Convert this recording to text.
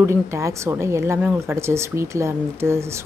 Including டேக்ஸோட எல்லாமே உங்களுக்கு கிடச்சிது. ஸ்வீட்டில் இருந்துட்டு.